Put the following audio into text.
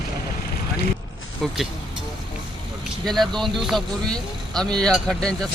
Okay. गेल्या 2 दिवसापूर्वी आम्ही या खड्ड्यांच्या.